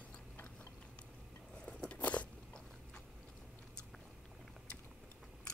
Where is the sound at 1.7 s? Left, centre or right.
Left.